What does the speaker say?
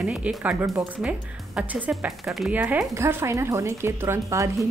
मैंने एक cardboard box में अच्छे से पैक कर लिया है। घर फाइनल होने के तुरंत बाद ही।